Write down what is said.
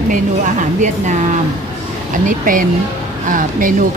เมนูอาหารเวียดนาม อันนี้เป็น เมนู